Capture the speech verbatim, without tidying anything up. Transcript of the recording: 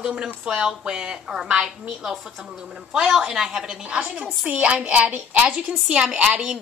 Aluminum foil with, or my meatloaf with some aluminum foil, and I have it in the oven. As you can see, I'm adding, as you can see, I'm adding.